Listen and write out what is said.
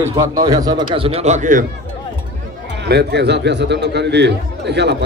2, 4, 9, já sabe a Caça União do Vaqueiro. Leto Quezado, vem acertando no Cariri. Deixa ela.